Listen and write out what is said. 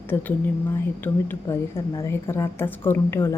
तर तो निम्मा आहे तो मी दुपारी करणार आहे, कारण आताच करून ठेवला.